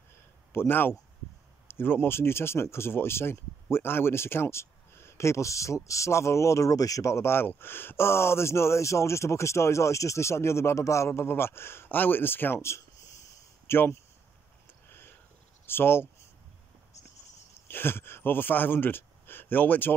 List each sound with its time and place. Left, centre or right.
0.5 s a man's voice: left
14.7 s a sound: left
15.6 s speech: left
17.6 s speech: left